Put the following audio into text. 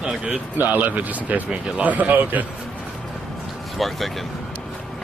Not good. No, I left it just in case we didn't get locked in. Oh, okay. Smart thinking.